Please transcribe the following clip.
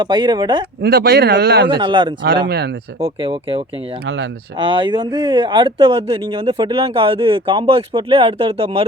பயிரை விட இந்த பயிர் நல்லா இருந்துச்சு. நல்லா இருந்துச்சு. அருமையாக இருந்துச்சு. Okay okay ஓகேங்கய்யா. நல்லா இருந்துச்சு. இது வந்து அடுத்த வந்து நீங்கள் வந்து ஃபெர்டிலான் இது காம்போ எக்ஸ்பர்ட்லேயே அடுத்தடுத்த.